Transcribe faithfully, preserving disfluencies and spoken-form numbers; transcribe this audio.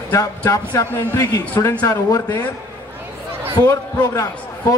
जहाँ जहाँ से आपने एंट्री की, students are over there. Four programs, four.